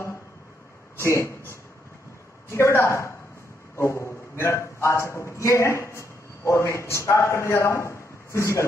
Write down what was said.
Change. ठीक है बेटा, तो मेरा आज का टॉपिक ये है और मैं स्टार्ट करने जा रहा हूं फिजिकल।